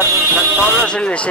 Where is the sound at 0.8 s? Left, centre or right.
Centre.